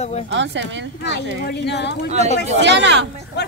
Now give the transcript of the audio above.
11,000. Ay, lindo. ¿Sí o no?